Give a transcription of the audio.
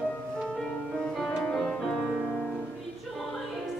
Rejoice.